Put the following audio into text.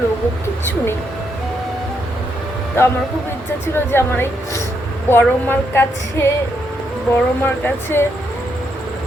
Logo কিচ্ছু নেই। তো আমার খুব ইচ্ছা ছিল যে আমার এই বড় মার কাছে।